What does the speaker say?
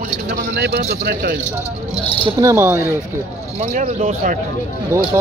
कितने बंदे नहीं पता, दसना चाहिए। कितने मांग रहे हो उसके? मंगे तो 260। 2।